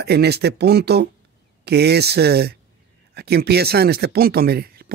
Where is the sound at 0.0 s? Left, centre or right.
Right.